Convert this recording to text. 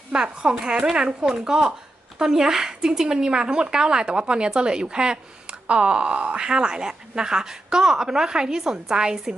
แบบของแท้ด้วยนะทุกคนก็ตอนเนี้ยจริง ๆ มันมีมาทั้งหมด 9 ลาย แต่ว่าตอนนี้จะเหลืออยู่แค่5ลายแล้วนะคะ ก็เอาเป็นว่าใครที่สนใจสิน